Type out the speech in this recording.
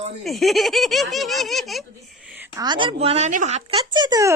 আমাদের বনানি ভাত খাচ্ছে তো।